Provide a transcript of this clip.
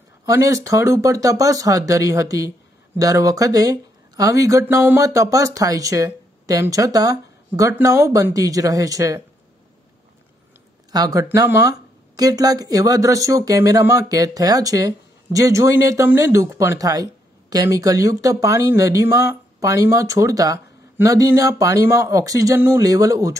અને સ્થળ ઉપર તપાસ હાથ ધરી હતી. દર વખતે આવી ઘટનાઓમાં તપાસ થાય છે, તેમ છતાં ઘટનાઓ બનતી જ રહે છે. આ ઘટનામાં કેટલાક એવા દ્રશ્યો કેમેરામાં કેદ થયા છે જે જોઈને તમને દુઃખ પણ થાય. કેમિકલયુક્ત પાણી નદીમાં પાણીમાં છોડતા નદીના પાણીમાં ઓક્સિજનનું લેવલ ઓછું.